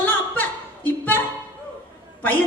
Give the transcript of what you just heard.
அப்ப இப்ப பையன்.